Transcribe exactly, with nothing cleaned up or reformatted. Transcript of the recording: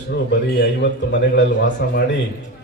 ಬರೀ ಐವತ್ತು ಮನೆಗಳಲ್ಲಿ ವಾಸ ಮಾಡಿ.